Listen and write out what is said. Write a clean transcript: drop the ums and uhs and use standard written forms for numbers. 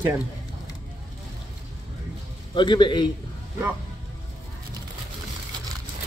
10. I'll give it 8. Yeah.